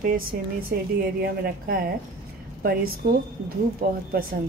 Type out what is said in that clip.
पे semi shady area में रखा है, पर इसको धूप बहुत पसंद।